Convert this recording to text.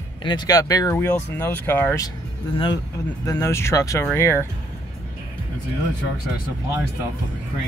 And it's got bigger wheels than those cars, than those trucks over here. And the other trucks are supply stuff for the crane.